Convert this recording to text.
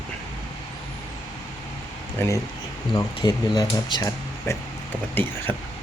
อันนี้ลอง test ดูแล้วครับชาร์จแบตปกตินะครับ